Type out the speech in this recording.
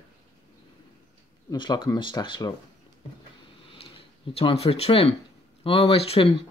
Looks like a moustache look. Time for a trim. I always trim